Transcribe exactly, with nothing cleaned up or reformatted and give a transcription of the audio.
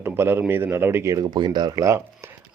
பலர் மீது நடவடிக்கை எடுக்கப் போகின்றார்களா?